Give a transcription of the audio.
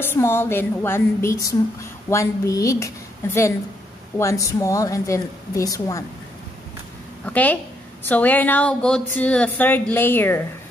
Small, then one big, and then one small, and then this one. Okay, so we are now go to the third layer.